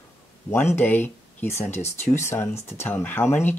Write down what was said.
One day, he sent his two sons to tell him how many